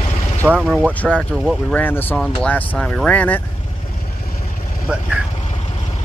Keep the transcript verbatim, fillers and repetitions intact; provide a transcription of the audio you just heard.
So I don't remember what tractor, what we ran this on the last time we ran it, but.